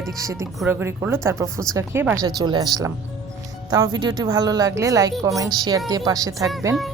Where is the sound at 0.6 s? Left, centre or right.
Centre.